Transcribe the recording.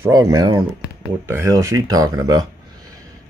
Frogman. I don't know what the hell she's talking about.